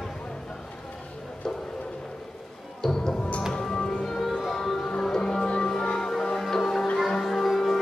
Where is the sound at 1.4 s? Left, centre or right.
Centre.